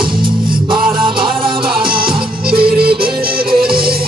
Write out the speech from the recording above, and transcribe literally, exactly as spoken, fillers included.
Bara, bara, bara, bere, bere, bere.